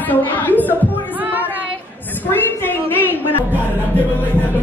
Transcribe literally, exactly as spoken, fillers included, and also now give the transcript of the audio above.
So if you supporting somebody, scream their name when I got it. I'm giving late.